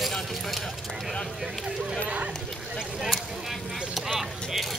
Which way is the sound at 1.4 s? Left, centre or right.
Centre.